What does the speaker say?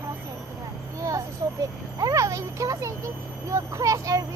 Cannot see anything, right? Yeah. Because it's so big. And right, when we cannot see anything, we will crash every.